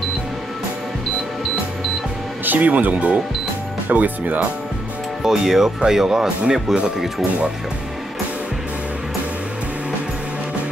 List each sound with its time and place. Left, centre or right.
2.4 s speech: right
5.2 s speech: centre